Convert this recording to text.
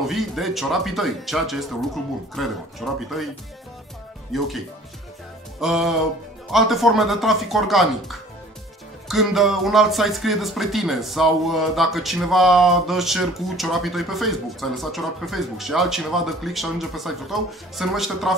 Lovi de ciorapii tăi, ceea ce este un lucru bun, crede-mă, ciorapii tăi e ok. Alte forme de trafic organic. Când un alt site scrie despre tine sau dacă cineva dă share cu ciorapii tăi pe Facebook, ți-ai lăsat ciorapii pe Facebook și altcineva dă click și ajunge pe site-ul tău, se numește trafic.